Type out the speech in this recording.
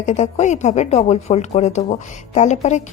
দেখো এইভাবে double fold করে দেবো, তাহলে পরে।